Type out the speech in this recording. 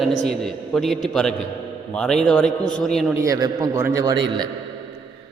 என்ன செய்யுது? கொடிகட்டி பறக்கு. மறைத வரைக்கும் சூரியனுடைய வெப்பம் குறைஞ்சபாடே இல்லை.